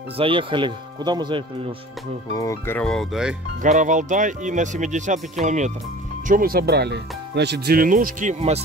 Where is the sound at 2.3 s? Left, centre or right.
Centre.